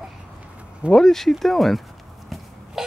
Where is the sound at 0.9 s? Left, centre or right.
Centre.